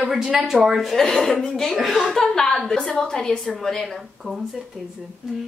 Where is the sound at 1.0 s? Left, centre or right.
Centre.